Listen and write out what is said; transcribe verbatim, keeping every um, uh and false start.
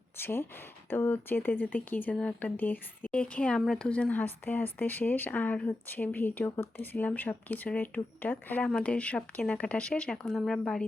হচ্ছে। তো যেতে যেতে কি যেন একটা দেখছি, দেখে আমরা দুজন হাসতে হাসতে শেষ। আর হচ্ছে ভিডিও করতেছিলাম সব কিছুর টুকটাক। আর আমাদের সব কেনাকাটা শেষ, এখন আমরা বাড়ি।